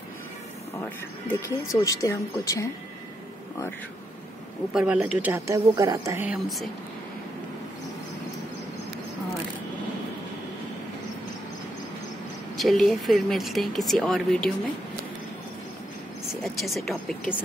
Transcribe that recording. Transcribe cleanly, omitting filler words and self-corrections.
और देखिए, सोचते हम कुछ हैं और ऊपर वाला जो चाहता है वो कराता है हमसे। और चलिए फिर मिलते हैं किसी और वीडियो में किसी अच्छे से टॉपिक के साथ।